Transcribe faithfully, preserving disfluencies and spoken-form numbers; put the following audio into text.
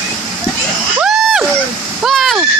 Woo! Wow!